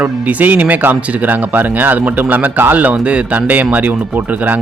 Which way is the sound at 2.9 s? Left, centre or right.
Centre.